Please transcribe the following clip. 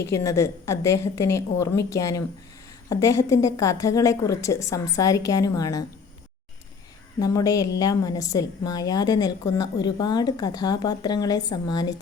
ക്കുന്നത് അദ്ദേഹത്തിനെ ഓർമ്മിക്കാനും അദ്ദേഹത്തിന്റെ കഥകളെക്കുറിച്ച് സംസാരിക്കാനുമാണ്. നമ്മുടെ എല്ലാം മനസ്സിൽ മായാതെ നിൽക്കുന്ന ഒരുപാട് കഥാപാത്രങ്ങളെ സമ്മാനിച്ച.